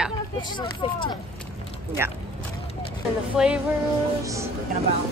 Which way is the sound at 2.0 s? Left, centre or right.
Centre.